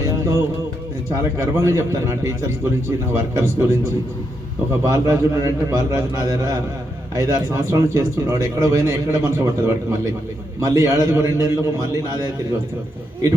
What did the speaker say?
ఎంతో నేను చాలా గర్వంగా చెప్తాను నా టీచర్స్ గురించి, నా వర్కర్స్ గురించి. ఒక బాలరాజు ఉన్నాడంటే బాలరాజు నా దగ్గర 5-6 సంవత్సరాలు చేస్తున్నాడు. ఎక్కడ పోయినా ఎక్కడ మనసు పట్టదు వాడికి. మళ్ళీ మళ్ళీ ఏడాదికి 2 ఏళ్ళకు మళ్ళీ నా దగ్గర తిరిగి వస్తాడు.